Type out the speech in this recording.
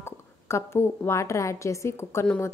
Cup water add చేసి కుక్కర్ను మూత.